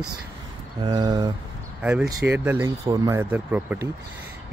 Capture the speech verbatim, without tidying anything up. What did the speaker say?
Uh, I will share the link for my other property.